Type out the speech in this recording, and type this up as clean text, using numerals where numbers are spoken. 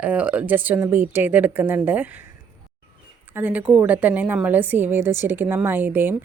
Just ഒന്ന് beat ചെയ്തെടുക്കുന്നുണ്ട്. അതിന്റെ കൂടെ തന്നെ നമ്മൾ സീവ് ചെയ്ത് വെച്ചിരിക്കുന്ന മൈദയും.